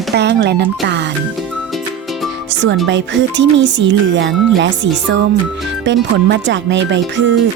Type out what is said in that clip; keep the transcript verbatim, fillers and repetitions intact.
แป้งและน้ำตาล ส่วนใบพืชที่มีสีเหลืองและสีส้ม เป็นผลมาจากในใบพืช